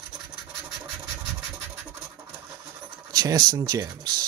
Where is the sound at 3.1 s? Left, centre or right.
Right.